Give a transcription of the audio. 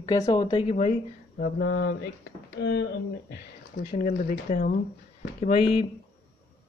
कैसा होता है कि भाई अपना एक क्वेश्चन के अंदर देखते हैं हम कि भाई।